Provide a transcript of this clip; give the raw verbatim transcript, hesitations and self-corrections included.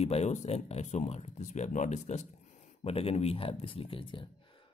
Biose and isomaltose. This we have not discussed, but again we have this linkage there.